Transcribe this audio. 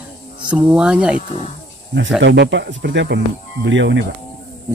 Semuanya itu. Nah, setahu Bapak seperti apa beliau ini, Pak?